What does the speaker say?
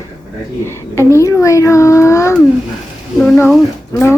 อันนี้รวยทอง ดูน้องน้อง